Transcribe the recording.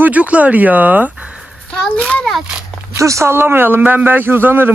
Çocuklar ya. Sallayarak. Dur sallamayalım, ben belki uzanırım.